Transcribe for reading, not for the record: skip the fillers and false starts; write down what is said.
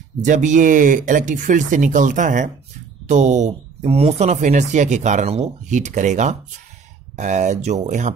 जब ये electric field से निकलता है तो motion of inertia के कारण वो हीट करेगा। जो यहाँ।